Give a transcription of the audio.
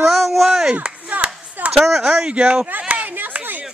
Wrong way. Stop, stop. Turn, there you go. Right there, now swing.